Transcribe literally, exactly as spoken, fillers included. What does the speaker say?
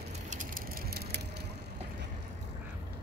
(no speech)